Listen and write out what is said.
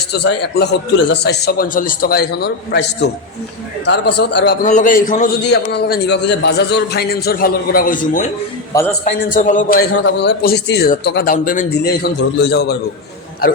চাই 1,70,445 টকা এইখনৰ প্ৰাইচটো। তাৰপাছত আৰু আপোনালোকে এইখনো যদি আপোনালোকে নিব খোজে, বাজাজৰ ফাইনেন্সৰ ফালৰ পৰা কৈছোঁ মই, বাজাজ ফাইনেন্সৰ ফালৰ পৰা এইখনত আপোনালোকে 25-30 হাজাৰ টকা ডাউন পে'মেণ্ট দিলে এইখন ঘৰত লৈ যাব পাৰিব। আৰু।